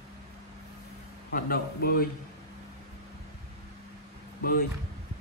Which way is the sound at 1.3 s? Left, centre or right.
Left.